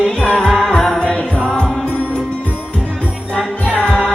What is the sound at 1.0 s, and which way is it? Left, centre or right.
Music, left.